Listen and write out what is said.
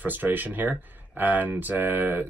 Frustration here. And